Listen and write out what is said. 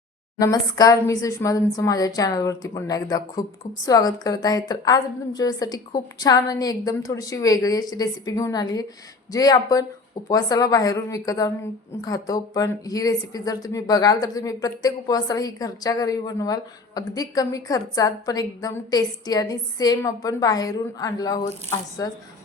नमस्कार, मी सुषमा, तुमचं माझ्या चॅनलवरती पुन्हा एकदा खूप खूप स्वागत करत आहे. तर आज मी तुमच्यासाठी खूप छान आणि एकदम थोडीशी वेगळी अशी रेसिपी घेऊन आली आहे, जे आपण उपवासाला बाहेरून विकत आणून खातो. पण ही रेसिपी जर तुम्ही बघाल तर तुम्ही प्रत्येक उपवासाला ही घरच्या घरी बनवाल, अगदी कमी खर्चात पण एकदम टेस्टी आणि सेम आपण बाहेरून आणला आहोत असंच.